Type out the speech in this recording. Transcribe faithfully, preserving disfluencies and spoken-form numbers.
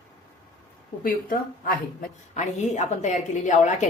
उपयुक्त आहे. आणि ही आपण तयार केलेली आवळा.